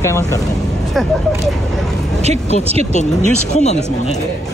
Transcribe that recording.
使いますからね。結構チケット入手困難ですもんね。